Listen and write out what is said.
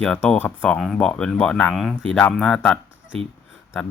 กียร์ออโต้ขับ2เบาะเป็นเบาะหนังสีดำนะฮะตัด